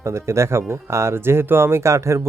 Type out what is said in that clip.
আপনাদেরকে দেখাবো। আর যেহেতু আমি কাঠের